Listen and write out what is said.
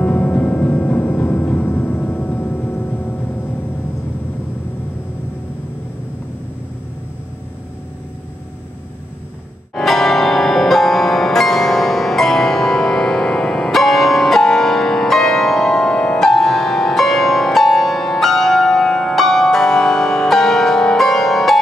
(no speech)